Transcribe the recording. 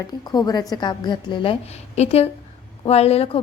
खोबऱ्याचे काप घातलेलं आहे. इथे वाळलेलं खोबरं.